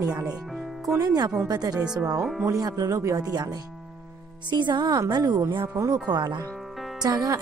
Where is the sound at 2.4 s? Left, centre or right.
Right.